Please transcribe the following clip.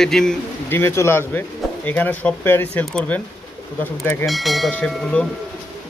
ডিমে চলে আসবে। এখানে সব পেয়ারই সেল করবেন। তো দর্শক দেখেন কবুতর শেপগুলো।